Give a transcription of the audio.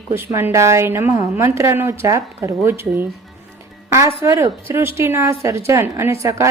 કુષ્માંડાય નમઃ મંત્રનો જાપ કરવો જોઈએ. આ સ્વરૂપ સૃષ્ટિના સર્જન અને સકારાત્મક.